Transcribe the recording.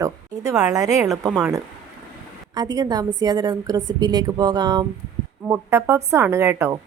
ഇത് വളരെ എളുപ്പമാണ്. അധികം താമസിയാതെ നമുക്ക് റെസിപ്പിയിലേക്ക് പോകാം. മുട്ട പപ്സാണ് കേട്ടോ.